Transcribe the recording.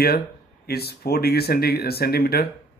Here it's 4 degree centimeter.